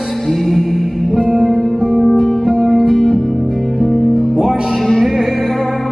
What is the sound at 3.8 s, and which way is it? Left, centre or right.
Music, centre.